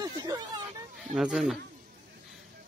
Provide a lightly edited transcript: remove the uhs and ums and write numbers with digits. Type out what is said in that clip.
नाच न।